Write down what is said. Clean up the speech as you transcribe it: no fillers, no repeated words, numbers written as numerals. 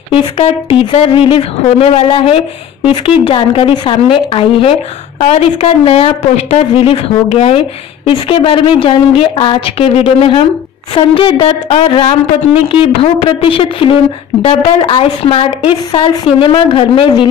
इसका teaser release होने वाला है, इसकी जानकारी सामने आई है और इसका नया पोस्टर रिलीज हो गया है। इसके बारे में जानेंगे आज के वीडियो में हम। संजय दत्त और राम पोथिनेनी की बहुप्रतीक्षित film double I smart इस साल सिनेमा घर में।